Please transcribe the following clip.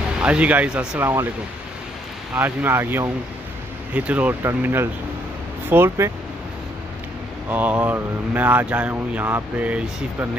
हाँ जी गाइस, अस्सलाम वालेकुम। आज मैं आ गया हूँ हीथ्रो टर्मिनल 4 पे और मैं आज आया हूँ यहाँ पे रिसीव करने।